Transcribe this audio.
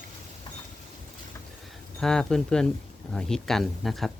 ถ้าเพื่อนๆฮิตกันนะครับ